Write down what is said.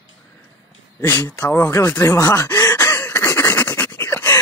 Thao khe le tre ma.